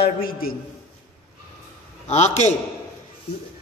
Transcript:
Reading. Okay.